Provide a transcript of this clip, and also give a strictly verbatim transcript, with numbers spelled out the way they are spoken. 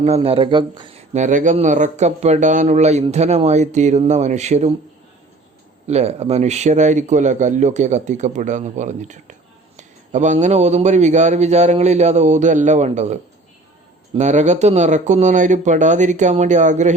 നരക നരകം നിറക്കപ്പെടാനുള്ള ഇന്ധനമായി തീരുന്ന മനുഷ്യരും അല്ലേ, മനുഷ്യരായിരിക്കുമല്ലോ കല്ലൊക്കെ കത്തിക്കപ്പെടുക എന്ന് പറഞ്ഞിട്ടുണ്ട്. അപ്പം അങ്ങനെ ഓതുമ്പോൾ വികാര വിചാരങ്ങളില്ലാതെ ഓതുകയല്ല വേണ്ടത്. നരകത്ത് നിറക്കുന്നതിനായി പെടാതിരിക്കാൻ വേണ്ടി ആഗ്രഹി.